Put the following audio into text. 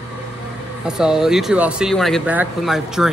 So YouTube, I'll see you when I get back with my drink.